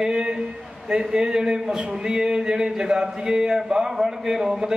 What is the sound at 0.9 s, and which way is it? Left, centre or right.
Speech, centre.